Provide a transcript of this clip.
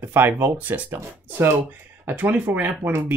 The 5-volt system. So a 24 amp one would be